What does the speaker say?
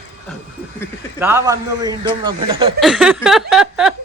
ദാ വന്നു വീണ്ടും നമ്മുടെ.